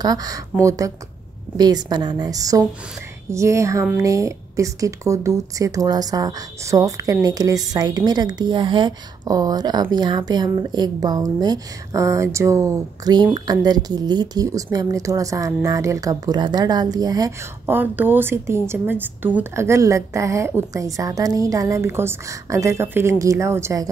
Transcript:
का मोदक बेस बनाना है। सो ये हमने बिस्किट को दूध से थोड़ा सा सॉफ्ट करने के लिए साइड में रख दिया है। और अब यहाँ पे हम एक बाउल में जो क्रीम अंदर की ली थी उसमें हमने थोड़ा सा नारियल का बुरादा डाल दिया है और 2 से 3 चम्मच दूध, अगर लगता है उतना ही, ज़्यादा नहीं डालना because अंदर का फिलिंग गीला हो जाएगा।